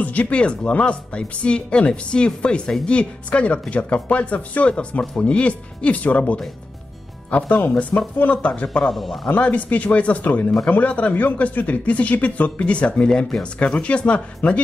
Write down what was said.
GPS, GLONASS, Type-C, NFC, Face ID, сканер отпечатков пальцев, все это в смартфоне есть и все работает. Автономность смартфона также порадовала. Она обеспечивается встроенным аккумулятором емкостью 3550 мА. Скажу честно, на